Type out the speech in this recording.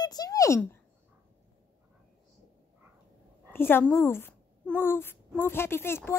What are you doing? He's all move, move, move, happy face boy.